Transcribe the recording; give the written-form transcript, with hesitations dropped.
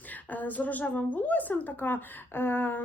З рожевим волоссям, така.